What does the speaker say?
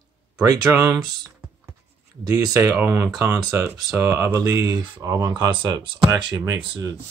Brake drums. These say R1 Concepts, so I believe R1 Concepts actually makes